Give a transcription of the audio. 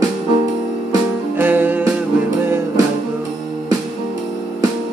Everywhere I go.